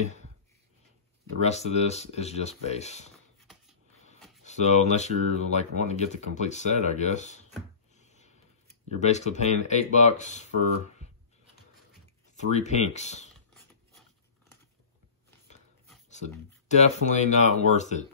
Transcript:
The rest of this is just base. So unless you're like wanting to get the complete set, I guess, you're basically paying $8 for 3 pinks. So definitely not worth it.